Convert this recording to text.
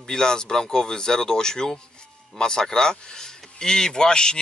Bilans bramkowy 0-8. Masakra. I właśnie.